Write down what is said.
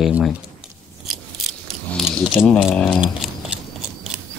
Mày. Mình chỉ tính.